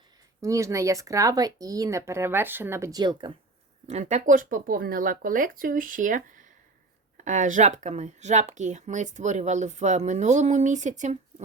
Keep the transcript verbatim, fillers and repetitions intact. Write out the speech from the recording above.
Ніжна, яскрава і неперевершена бджілка. Також поповнила колекцію ще жабками. Жабки ми створювали в минулому місяці.